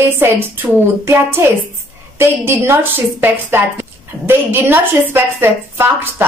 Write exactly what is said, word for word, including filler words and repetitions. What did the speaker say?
To their tastes. They did not respect that. They did not respect the fact that.